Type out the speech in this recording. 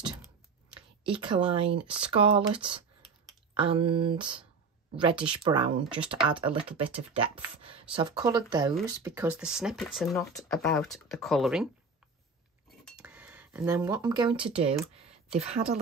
Ecoline Scarlet and reddish brown, just to add a little bit of depth. So I've coloured those because the snippets are not about the colouring. And then what I'm going to do, they've had a